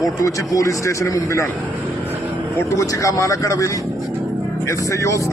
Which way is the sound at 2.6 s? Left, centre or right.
Left.